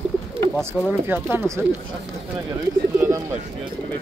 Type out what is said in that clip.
Baskaların fiyatlar nasıl? Baskısına göre 300 liradan başlıyor.